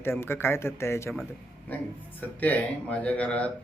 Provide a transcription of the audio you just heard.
नेमकं काय तथ्य आहे याच्यामध्ये? नाही, सत्य आहे. माझ्या घरात.